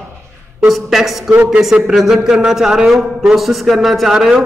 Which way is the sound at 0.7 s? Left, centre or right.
Centre.